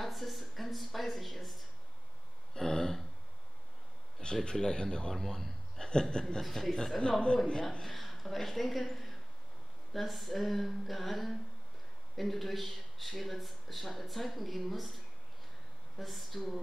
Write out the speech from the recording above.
Herzes ganz bei sich ist. Aha. Das liegt vielleicht an den Hormonen. Vielleicht ist es an Hormonen, ja. Aber ich denke, dass gerade wenn du durch schwere Zeiten gehen musst, dass du